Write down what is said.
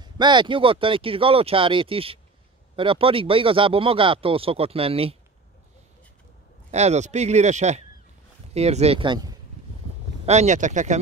Mehet nyugodtan egy kis galocsárét is, mert a padikba igazából magától szokott menni. Ez az piglire se érzékeny. Menjetek nekem.